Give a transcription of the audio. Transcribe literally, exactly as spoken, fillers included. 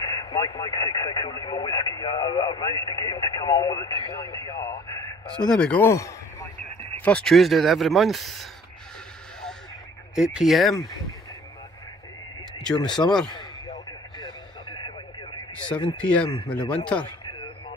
Mike, Mike six Echo Lima Whiskey. Uh, I've managed to get him to come on with a two ninety R. So there we go. First Tuesday of every month, eight p m during the summer, seven p m in the winter.